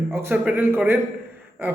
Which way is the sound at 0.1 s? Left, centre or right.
Right.